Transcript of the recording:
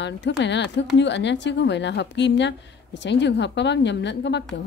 Thước này nó là thước nhựa nhé, chứ không phải là hợp kim nhá. Để tránh trường hợp các bác nhầm lẫn, các bác tưởng.